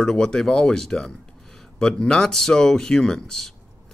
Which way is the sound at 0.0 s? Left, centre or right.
Centre.